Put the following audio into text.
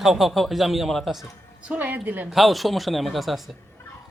খাও খাও খাও, এই যে আমি আমার হাতে আছে। ছোলাই দিলেন। খাও, সমস্যা নেই, আমার কাছে আছে।